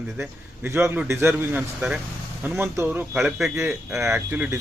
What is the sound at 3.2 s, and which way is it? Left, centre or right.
Speech, centre.